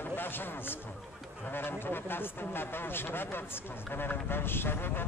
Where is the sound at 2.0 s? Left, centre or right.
Left.